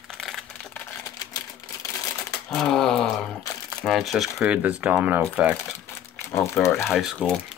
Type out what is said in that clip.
I just created this domino effect all throughout high school.